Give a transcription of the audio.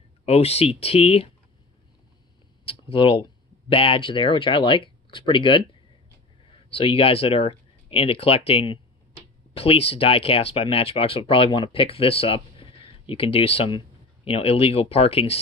OCT, a little badge there, which I like. Looks pretty good. So you guys that are into collecting police diecast by Matchbox will probably want to pick this up. You can do some, you know, illegal parking.